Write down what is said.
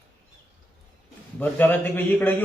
बरं, त्याला तिकडे इकडे.